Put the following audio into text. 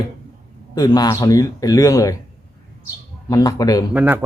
ตื่นมาคราวนี้เป็นเรื่องเลย มันหนักกว่าเดิม มันหนัก